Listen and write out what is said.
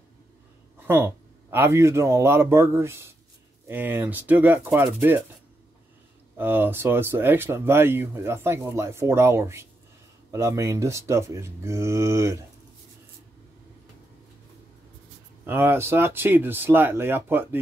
Huh. I've used it on a lot of burgers and still got quite a bit. So it's an excellent value. I think it was like $4. But I mean, this stuff is good. All right, so I cheated slightly. I put